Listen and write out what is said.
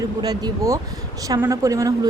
গুঁড়া দিব, সামান্য পরিমাণে হলুদ।